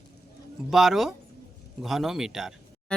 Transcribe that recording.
12 ঘনমিটার।